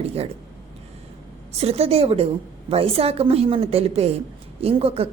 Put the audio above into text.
అడిగాడు. శృతదేవుడు వైశాఖ మహిమను తెలిపే ఇంకొక